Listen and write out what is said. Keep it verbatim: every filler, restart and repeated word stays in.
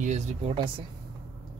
USB port আছে।